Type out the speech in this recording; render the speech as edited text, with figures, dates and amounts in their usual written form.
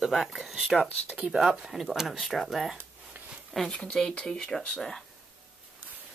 The back struts to keep it up, and you've got another strut there. And as you can see, two struts there.